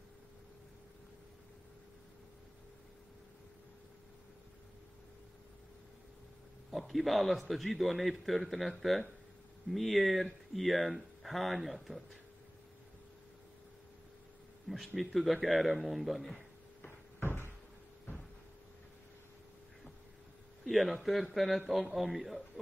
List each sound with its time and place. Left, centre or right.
6.7 s a man's voice: centre
15.0 s a man's voice: centre
16.8 s cupboard open or close: left
20.6 s a man's voice: centre